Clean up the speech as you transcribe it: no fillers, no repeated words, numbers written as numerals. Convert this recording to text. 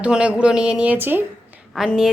ধনে গুঁড়ো নিয়ে নিয়েছি, আর নিয়ে।